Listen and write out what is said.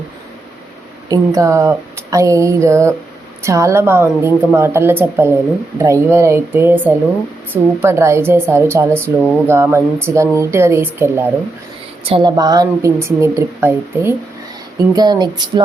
ఇంకా ఆ ఎయిర్ చాలా బాగుంది, ఇంకా మాటల్లో చెప్పలేను. డ్రైవర్ అయితే అసలు సూపర్ డ్రైవ్ చేశారు, చాలా స్లోగా మంచిగా నీట్గా తీసుకెళ్లారు. చాలా బాగా అనిపించింది ట్రిప్ అయితే. ఇంకా నెక్స్ట్.